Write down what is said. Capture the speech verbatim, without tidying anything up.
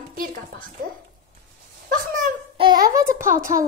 Bir qapaqdır. Baxın, əvvəlcə paltarları.